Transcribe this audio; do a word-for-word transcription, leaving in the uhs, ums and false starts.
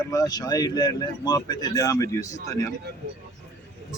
Şairlerle muhabbete devam ediyor. Sizi tanıyalım.